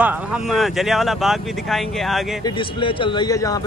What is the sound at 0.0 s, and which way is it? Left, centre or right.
Speech, centre.